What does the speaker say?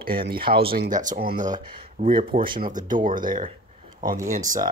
and the housing that's on the rear portion of the door there on the inside.